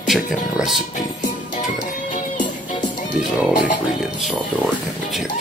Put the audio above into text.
Chicken recipe today. These are all the ingredients I'll be working with here.